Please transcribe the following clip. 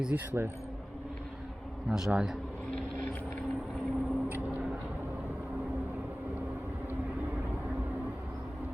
Зійшли. На жаль.